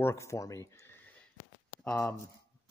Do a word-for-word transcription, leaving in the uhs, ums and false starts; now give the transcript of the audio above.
Work for me. Um,